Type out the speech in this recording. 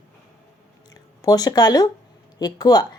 పోషకాలు ఎక్కువ.